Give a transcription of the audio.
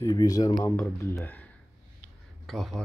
Téléviseur معمر بالله كافار.